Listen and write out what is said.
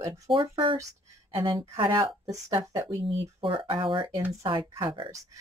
and 4 first, and then cut out the stuff that we need for our inside covers.